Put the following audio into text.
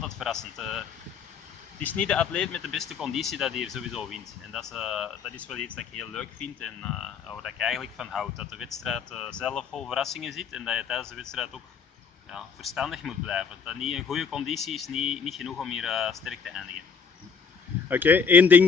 Altijd verrassend. Het is niet de atleet met de beste conditie dat hier sowieso wint. En dat is wel iets dat ik heel leuk vind en waar ik eigenlijk van houd. Dat de wedstrijd zelf vol verrassingen zit en dat je tijdens de wedstrijd ook, ja, verstandig moet blijven. Dat niet een goede conditie is niet genoeg om hier sterk te eindigen. Oké, één ding.